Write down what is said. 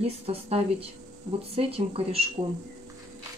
Лист оставить вот с этим корешком.